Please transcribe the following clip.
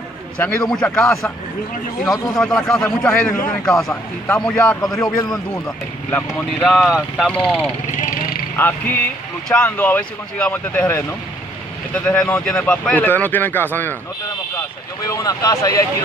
Se han ido muchas casas y nosotros nos falta la casa, hay mucha gente que no tiene casa. Y estamos ya cuando el río viene nos inunda. La comunidad estamos aquí luchando a ver si consigamos este terreno. Este terreno no tiene papeles. ¿Ustedes no tienen casa ni nada? No tenemos casa. Yo vivo en una casa y.